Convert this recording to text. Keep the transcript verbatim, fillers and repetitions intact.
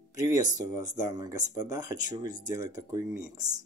Приветствую вас, дамы и господа. Хочу сделать такой микс.